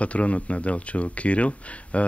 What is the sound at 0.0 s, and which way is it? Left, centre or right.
Speech, left.